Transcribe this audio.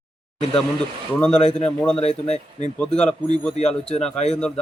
ఇంత ముందు 200 అవుతున్నాయి, 300 అవుతున్నాయి. నేను పొద్దుగాల కూలికి పోతే ఇవాళ వచ్చేది నాకు 500.